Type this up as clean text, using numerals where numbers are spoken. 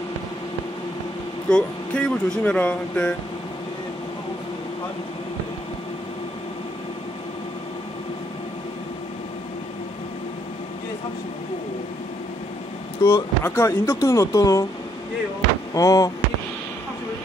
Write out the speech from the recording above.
그 케이블 조심해라 할 때. 예, 하고 있어요. 밤이 죽는데. 이게 35도. 그 아까 인덕터는 어떠노? 예요. 어. 31.